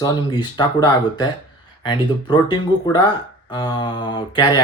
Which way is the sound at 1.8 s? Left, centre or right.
Centre.